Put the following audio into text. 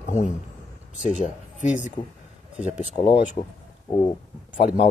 ruim, seja físico, seja psicológico, ou fale mal.